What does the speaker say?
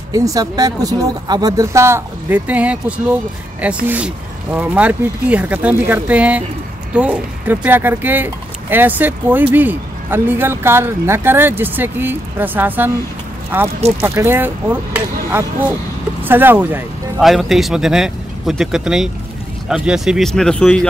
इन सब पे कुछ लोग अभद्रता देते हैं, कुछ लोग ऐसी मारपीट की हरकतें भी करते हैं। तो कृपया करके ऐसे कोई भी अनलीगल कार्य न करें जिससे कि प्रशासन आपको पकड़े और आपको सजा हो जाए। आज 23वां दिन है, कोई दिक्कत नहीं। अब जैसे भी इसमें रसोई।